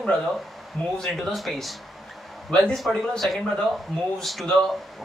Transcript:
Brother moves into the space. Well, this particular second brother moves to the